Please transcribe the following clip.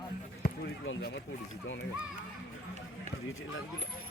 ফরিদগঞ্জে আমার পরিচিত অনেক রিটেলারগুলো।